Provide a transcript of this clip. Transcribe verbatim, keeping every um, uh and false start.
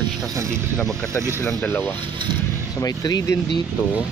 Tapos nandito sila, magkatabi silang dalawa. So may tree din dito.